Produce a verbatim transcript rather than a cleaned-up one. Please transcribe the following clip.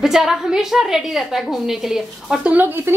बेचारा हमेशा रेडी रहता है घूमने के लिए। और तुम लोग इतनी।